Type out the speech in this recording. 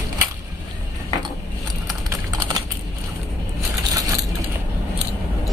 (no speech)